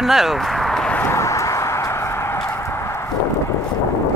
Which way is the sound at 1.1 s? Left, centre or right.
Left.